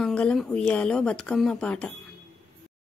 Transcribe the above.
మంగళం ఉయ్యాలో బతుకమ్మ పాట.